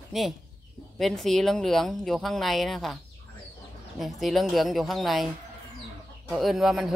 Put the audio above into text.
นี่ เป็นสีเหลืองๆ อยู่ข้างในนะคะ นี่สีเหลืองๆ อยู่ข้างใน เขาเอิ้นว่ามัน